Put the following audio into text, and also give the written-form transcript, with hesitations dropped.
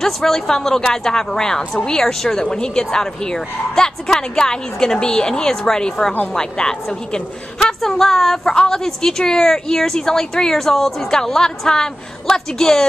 Just really fun little guys to have around. So we are sure that when he gets out of here, that's the kind of guy he's going to be, and he is ready for a home like that. So he can have some love for all of his future years. He's only 3 years old, so he's got a lot of time left to give.